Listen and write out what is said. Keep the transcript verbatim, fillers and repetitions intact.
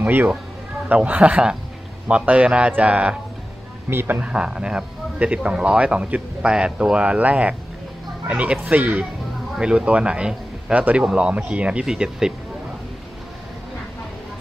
ไว้อยู่ แต่ว่า มอเตอร์น่าจะ มีปัญหานะครับ เจ็ดสิบ สองร้อย สองจุดแปด ตัวแรก อันนี้ เอฟ สี่ ไม่รู้ตัวไหน แล้วตัวที่ผมลองเมื่อกี้นะ ยี่สี่เจ็ดสิบ